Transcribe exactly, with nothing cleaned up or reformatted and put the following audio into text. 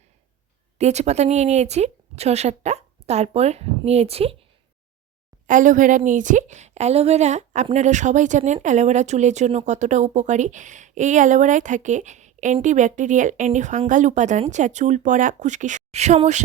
তেজপাতা নিয়ে নিয়েছি ছ সাতটা। তারপর নিয়েছি অ্যালোভেরা নিয়েছি। অ্যালোভেরা আপনারা সবাই জানেন অ্যালোভেরা চুলের জন্য কতটা উপকারী। এই অ্যালোভেরায় থাকে অ্যান্টিব্যাকটেরিয়াল, অ্যান্টিফাঙ্গাল উপাদান, যা চুল পড়া, খুশকি সমস্যা।